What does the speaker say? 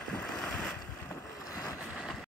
(no speech)